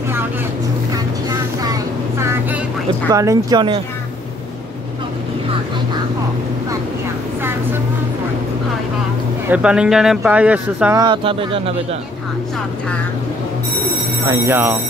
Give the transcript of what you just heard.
109年。109年8月13号，台北站，台北站。看一下哦。